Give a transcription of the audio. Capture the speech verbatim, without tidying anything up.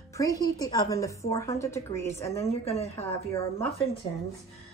Preheat the oven to four hundred degrees, and then you're gonna have your muffin tins.